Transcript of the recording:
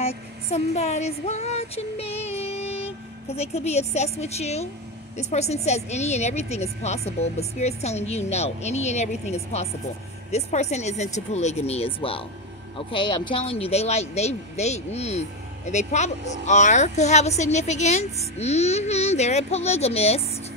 Somebody's watching me. Because they could be obsessed with you. This person says any and everything is possible, but Spirit's telling you no. Any and everything is possible. This person is into polygamy as well. Okay, I'm telling you, they probably are, could have a significance. They're a polygamist.